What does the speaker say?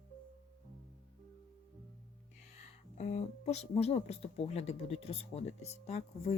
Можливо, просто погляди будуть розходитися. Так? Ви